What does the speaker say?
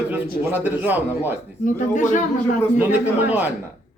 Зв'язку, вона державна власність. Ну так державна власність. Ну не комунальна.